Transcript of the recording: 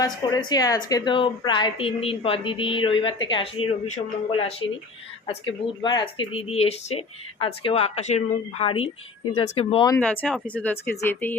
কাজ করেছি। আর আজকে তো প্রায় 3 দিন পর দিদি রবিবার থেকে আসেনি, রবি সোম মঙ্গল আসেনি, আজকে বুধবার, আজকে দিদি এসছে। আজকেও আকাশের মুখ ভারী, কিন্তু আজকে বন্ধ আছে, অফিসে তো আজকে যেতেই।